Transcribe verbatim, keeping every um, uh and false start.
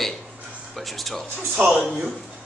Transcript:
But she was tall. She was taller than you.